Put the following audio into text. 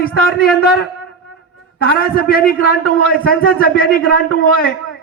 વિસ્તારની અંદર ધારાસભ્યની ગ્રાન્ટ હોય, સંસદ સભ્યની ગ્રાન્ટ હોય.